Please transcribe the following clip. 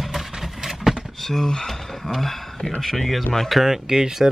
So here, I'll show you guys my current gauge setup.